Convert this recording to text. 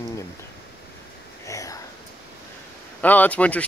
And yeah. Well, that's winter.